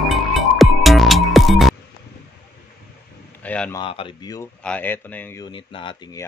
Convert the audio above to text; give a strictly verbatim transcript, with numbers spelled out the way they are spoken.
Ayan mga ka-review, uh, eto na yung unit na ating